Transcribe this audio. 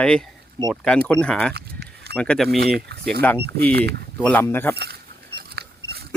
โหมดการค้นหา มันก็จะมีเสียงดังที่ตัวลำนะครับ